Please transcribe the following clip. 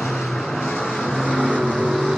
(no speech)